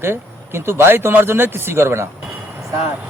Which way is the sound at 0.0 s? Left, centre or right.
Right.